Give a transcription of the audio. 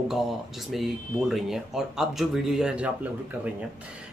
जिसमें ये बोल रही हैं, और अब जो वीडियो है जो आप लोग कर रही हैं।